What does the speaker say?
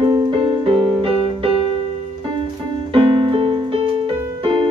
(no speech)